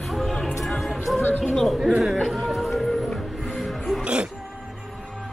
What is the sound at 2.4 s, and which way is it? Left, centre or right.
Music, centre.